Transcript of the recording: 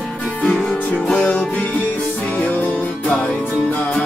Your future will be sealed by tonight.